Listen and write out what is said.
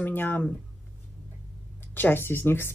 У меня часть из них.